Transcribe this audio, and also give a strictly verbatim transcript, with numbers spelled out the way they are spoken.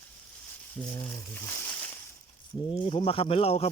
นี่ผมมาขับเหมือนเราครับ